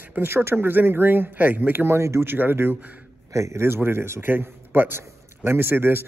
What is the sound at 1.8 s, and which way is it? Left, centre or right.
Speech, right.